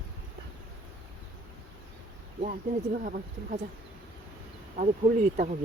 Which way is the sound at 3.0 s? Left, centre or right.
Right.